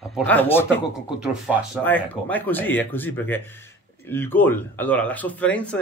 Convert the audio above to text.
A porta vuota contro il Fassa. Ma è così, è così perché il gol, allora la sofferenza.